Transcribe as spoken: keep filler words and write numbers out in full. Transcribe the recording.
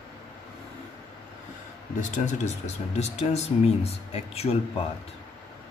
Distance and displacement. Distance means actual path.